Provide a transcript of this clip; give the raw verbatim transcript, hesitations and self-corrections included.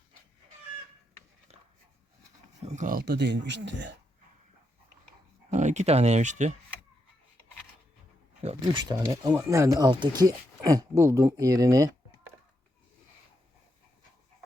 Yok, altta değilmişti. Ha, iki tane yemişti. Yok, üç tane ama nerede alttaki? Heh, buldum yerini.